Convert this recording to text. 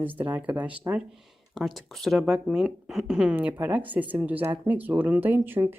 Arkadaşlar. Artık kusura bakmayın, yaparak sesimi düzeltmek zorundayım çünkü.